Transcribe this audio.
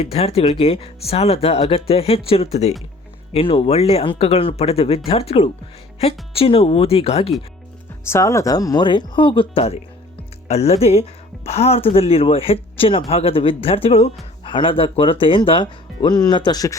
ವಿದ್ಯಾರ್ಥಿಗಳಿಗೆ ಸಾಲದ ಅಗತ್ಯ ಹೆಚ್ಚಿರುತ್ತದೆ. ಇನ್ನು ಒಳ್ಳೆಯ ಅಂಕಗಳನ್ನು ಪಡೆದ ವಿದ್ಯಾರ್ಥಿಗಳು ಹೆಚ್ಚಿನ ಓದಿಗಾಗಿ ಸಾಲದ ಮೊರೆ ಹೋಗುತ್ತಾರೆ. ಅಲ್ಲದೆ ಭಾರತದಲ್ಲಿರುವ ಹೆಚ್ಚಿನ ಭಾಗದ ವಿದ್ಯಾರ್ಥಿಗಳು ಹಣದ ಕೊರತೆಯಿಂದ ಉನ್ನತ ಶಿಕ್ಷಣ.